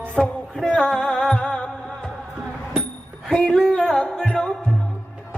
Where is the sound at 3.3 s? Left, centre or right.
Centre.